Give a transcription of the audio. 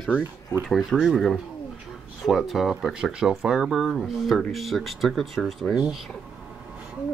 423, we got a flat top XXL Firebird with 36 tickets. Here's the names.